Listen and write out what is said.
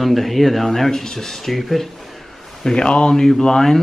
Under here down there, which is just stupid. We're gonna get all new blinds.